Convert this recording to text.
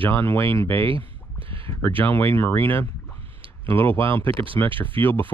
John Wayne Bay or John Wayne Marina in a little while and pick up some extra fuel before.